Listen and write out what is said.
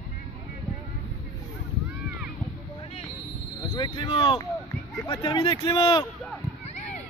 Bien joué Clément. C'est pas terminé Clément.